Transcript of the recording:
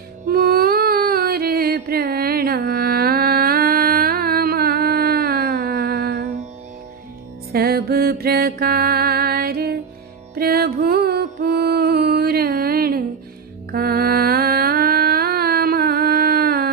मोर प्रणामा। सब प्रकार प्रभु पूरण कामा।